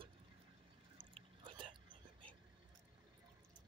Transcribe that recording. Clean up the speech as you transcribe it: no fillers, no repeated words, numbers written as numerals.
Look at that. Look at me.